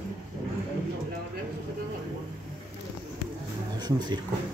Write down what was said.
Es un circo.